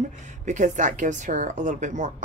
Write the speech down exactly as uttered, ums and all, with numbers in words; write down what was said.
because that gives her a little bit more.